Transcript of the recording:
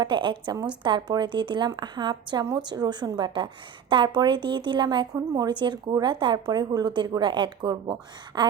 বাটা 1 চামচ, তারপরে দিয়ে দিলাম হাফ চামচ রসুন বাটা, তারপরে দিয়ে দিলাম এখন মরিচের গুঁড়া, তারপরে হলুদের গুঁড়া অ্যাড করব। আর